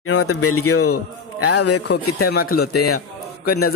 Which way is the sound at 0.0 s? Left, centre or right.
Left.